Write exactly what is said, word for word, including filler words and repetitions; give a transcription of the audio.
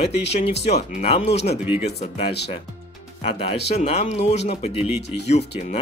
Это еще не все, нам нужно двигаться дальше. А дальше нам нужно поделить юбки на